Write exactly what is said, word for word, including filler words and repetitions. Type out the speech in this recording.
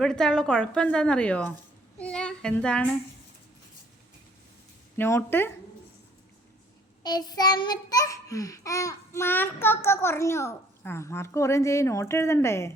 എടുത്താലുള്ള കുഴപ്പം എന്താണെന്നറിയോ? ഇല്ല. എന്താണ്? നോട്ട് എക്സാമത്തെ മാർക്കൊക്കെ കുറഞ്ഞു പോകും. ആ, മാർക്ക് കുറയും ചെയ്യും. നോട്ട് എഴുതണ്ടേ?